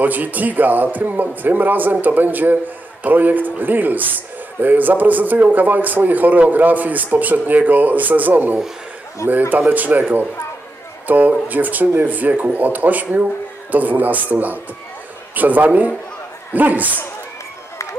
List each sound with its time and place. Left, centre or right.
0.0 s a man's voice: right